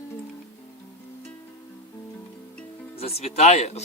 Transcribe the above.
Зацвітає.